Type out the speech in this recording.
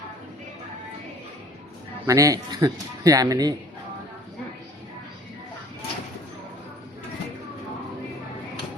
มานี่ ยายมานี่